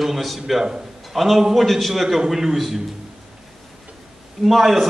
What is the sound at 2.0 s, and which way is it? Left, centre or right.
Speech, centre.